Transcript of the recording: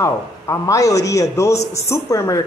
A maioria dos supermercados.